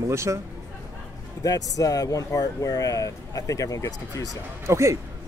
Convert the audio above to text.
Militia? That's one part where I think everyone gets confused on. Okay.